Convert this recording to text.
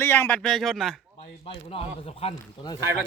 หรือยังบัตรประชาชนนะ ใบหัวหน้ามันสำคัญตัวนั้นสำคัญ